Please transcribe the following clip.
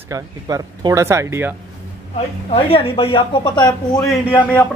इसका एक बार थोड़ा सा आइडिया। आइडिया नहीं भाई, आपको पता है पूरे इंडिया में।